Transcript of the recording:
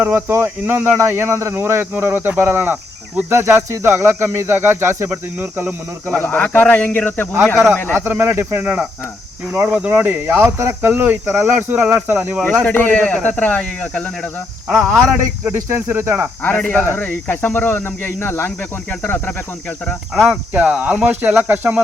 60. ಇನ್ನೊಂದು ಅಣ್ಣ ಏನಂದ್ರೆ 150 160 ಬರಲ್ಲ ಅಣ್ಣ. ಉದ್ದ ಜಾಸ್ತಿ ಇದ್ದು ಅಗಲ ಕಮ್ಮಿ ಇದ್ದಾಗ ಜಾಸ್ತಿ ಬರ್ತದೆ. 200 ಕಲ್ಲು, 300 ಕಲ್ಲು ಹಂಗ್ ಬರುತ್ತೆ. ಆಕಾರ ಹೆಂಗಿರುತ್ತೆ ಭೂಮಿ ಅದ್ರ ಮೇಲೆ. ಆಕಾರ ಅದ್ರ ಮೇಲೆ ಡಿಪೆಂಡ್ ಅಣ್ಣ. ನೀವು ನೋಡ್ಬೋದು ನೋಡಿ, ಯಾವ ತರ ಕಲ್ಲು ಈ ತರ ಅಲ್ಲಾಡ್ಸಿದ್ರೆ ಅಲ್ಲಾಡ್ಸಲ್ಲ ನೀವು. ಎಷ್ಟಡಿ ಅಲ್ಲಾಡ್ಸಿ ನೋಡಿ ಬೇಕಾದ್ರೆ. ಹತ್ತತ್ರ ಈಗ ಕಲ್ಲು ನೆಡೋದು? ಅಣ್ಣ, 6 ಅಡಿ ಡಿಸ್ಟೆನ್ಸ್ ಇರುತ್ತೆ ಅಣ್ಣ. 6 ಅಡಿ. ಅಂದ್ರೆ ಈ ಕಸ್ಟಮರ್ ನಮ್ಗೆ ಇನ್ನ ಲಾಂಗ್ ಬೇಕು ಅಂತ ಕೇಳ್ತಾರ, ಹತ್ರ ಬೇಕು ಅಂತ ಕೇಳ್ತಾರ? ಅಣ್ಣ, ಆಲ್ಮೋಸ್ಟ್ ಎಲ್ಲ ಕಸ್ಟಮರ್.